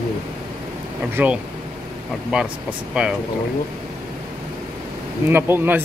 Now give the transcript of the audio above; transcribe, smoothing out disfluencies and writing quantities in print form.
Акжол, Акбарс по Сатпаева. На.